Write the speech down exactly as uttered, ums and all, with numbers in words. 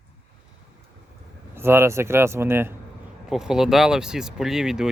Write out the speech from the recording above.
Зараз якраз вони похолодало, всі з полів йдуть.